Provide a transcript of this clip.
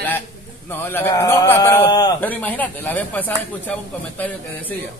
Pero imagínate, la vez pasada escuchaba un comentario que decía.